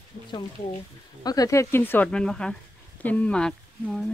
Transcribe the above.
ชมพู มะเขือเทศกินสดมันปะคะ กินหมากน้อย